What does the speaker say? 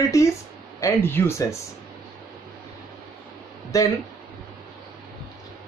And uses. Then